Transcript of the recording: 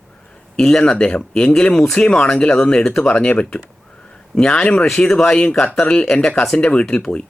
ഇല്ലെന്ന് അദ്ദേഹം. എങ്കിലും മുസ്ലിം ആണെങ്കിൽ അതൊന്ന് എടുത്തു പറഞ്ഞേ പറ്റൂ. ഞാനും റഷീദ് ഭായിയും ഖത്തറിൽ എന്റെ കസിന്റെ വീട്ടിൽ പോയി.